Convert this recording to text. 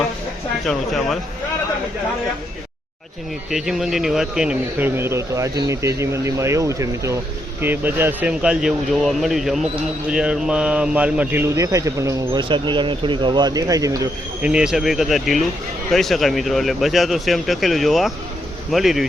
વેચાણું છે આ માલ. આજની તેજી મંદીની વાત કરીએ ને ખેડૂત મિત્રો, તો આજની તેજી મંદીમાં એવું છે મિત્રો કે બજાર સેમ કાલ જેવું જોવા મળ્યું છે. અમુક અમુક બજારમાં માલમાં ઢીલું દેખાય છે, પણ વરસાદને કારણે થોડીક હવા દેખાય છે મિત્રો, એની હિસાબે કદાચ ઢીલું કહી શકાય મિત્રો. એટલે બજાર તો સેમ ટકેલું જોવા મળી રહ્યું.